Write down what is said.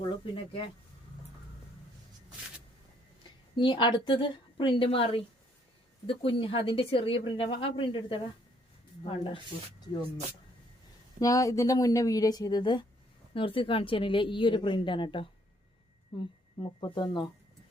പിന്നൊക്കെ ഇനി അടുത്തത് പ്രിന്റ് മാറി. ഇത് കുഞ്ഞ് അതിന്റെ ചെറിയ പ്രിന്റ്. ആ പ്രിന്റ് എടുത്തടാ, വേണ്ട. 31. ഞാൻ ഇതിന്റെ മുന്നേ വീഡിയോ ചെയ്തത് നിർത്തി കാണിച്ചു തന്നില്ലേ, ഈ ഒരു പ്രിന്റാണ് കേട്ടോ. 31-ഓ.